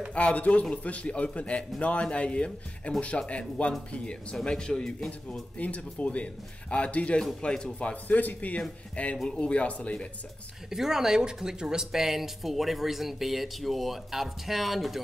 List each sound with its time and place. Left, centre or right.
0.1 s speech: left
5.6 s speech: left
7.9 s speech: left
10.7 s speech: centre